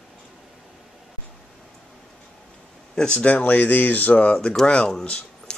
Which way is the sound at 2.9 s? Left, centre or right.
Centre.